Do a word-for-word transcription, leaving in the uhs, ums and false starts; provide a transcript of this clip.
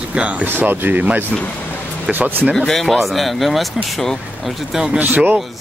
Pessoal de. Mais. Pessoal de cinema é Eu ganho mais, foda, né? É, eu ganho mais com show. Hoje tem um ganho Show?